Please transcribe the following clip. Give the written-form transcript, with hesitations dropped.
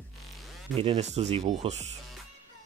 Miren estos dibujos.